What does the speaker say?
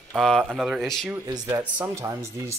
Another issue is that sometimes these